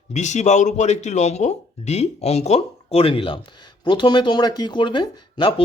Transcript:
BC বাহুর উপর একটি লম্ব ডি অঙ্কন করে নিলাম। প্রথমে তোমরা কি করবে না,